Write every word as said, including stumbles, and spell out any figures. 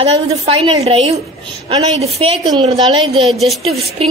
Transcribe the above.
அதாவது final drive. ஆனால் இது ஃபேக்குங்கிறதால இது ஜஸ்ட் ஸ்ப்ரிங்.